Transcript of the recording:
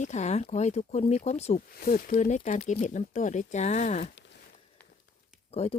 ค่ะ ขอให้ทุกคนมีความสุขเพลิดเพลินในการเก็บเห็ดน้ำตอดด้วยจ้า ขอให้ทุก